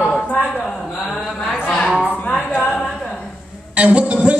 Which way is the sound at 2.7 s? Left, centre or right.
Centre.